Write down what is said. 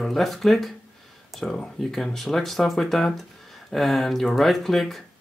Left click, so you can select stuff with that, and your right click.